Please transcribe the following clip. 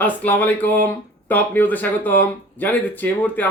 আসসালামু আলাইকুম, টপ নিউজে স্বাগতম। জানিয়ে দিচ্ছি এই মুহূর্তে।